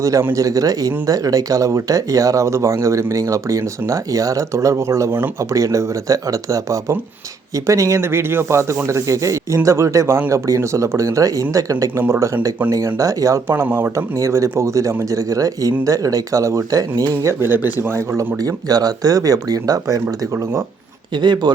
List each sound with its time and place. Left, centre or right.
0.0 s speech: right
11.9 s speech: right
13.0 s speech: right
13.5 s speech: right
13.9 s speech: right
17.2 s speech: right
18.3 s speech: right
21.1 s speech: right